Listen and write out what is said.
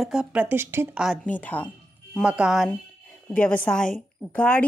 का प्रतिष्ठित आदमी था। मकान, व्यवसाय, गाड़ी।